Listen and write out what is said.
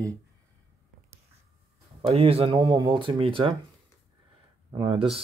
If I use a normal multimeter, and I just